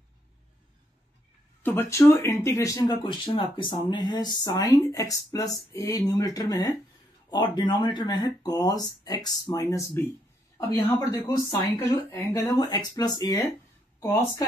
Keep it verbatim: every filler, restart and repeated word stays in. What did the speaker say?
तो बच्चों, इंटीग्रेशन का क्वेश्चन आपके सामने है। Sine x plus a numerator में है और डिनोमिनेटर में है cos x minus B. अब यहां पर देखो, साइन का जो एंगल है वो x plus ए है, कॉस का।